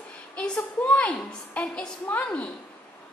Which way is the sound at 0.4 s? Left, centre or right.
Centre.